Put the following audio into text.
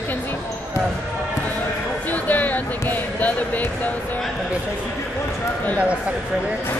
Mackenzie. She was there at the game. The other big that was there. From Beatrice? And that was talking earlier?